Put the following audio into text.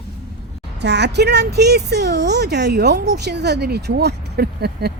자, 아틀란티스. 자, 영국 신사들이 좋아하는.